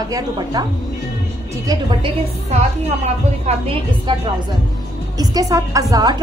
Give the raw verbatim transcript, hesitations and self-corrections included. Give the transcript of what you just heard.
गया दुपट्टा, ठीक है। दुपट्टे के साथ ही हम आपको दिखाते हैं इसका ट्राउजर। इसके साथ आजाद।